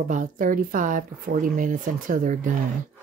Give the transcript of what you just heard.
About 35 to 40 minutes until they're done.